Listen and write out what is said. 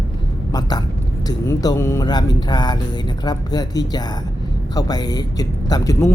มาตัดถึงตรงรามอินทราเลยนะครับ เพื่อที่จะเข้าไปจุดตามจุดมุ่ง